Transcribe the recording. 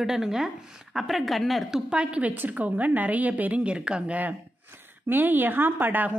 திருடனுங்க, அப்புறம் கன்னர் துப்பாக்கி வச்சுருக்கவங்க நிறைய பேர் இங்கே இருக்காங்க. மே யஹான் படாகும்.